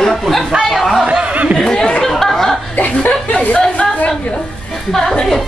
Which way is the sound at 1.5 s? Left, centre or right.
Centre.